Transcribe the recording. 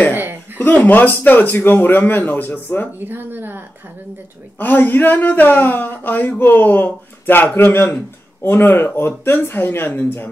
네. 그동안 뭐 하시다가 지금 오랜만에 나오셨어요? 일하느라 다른데 좀 있. 아, 일하느다. 아이고. 자, 그러면 오늘 어떤 사연이 왔는지.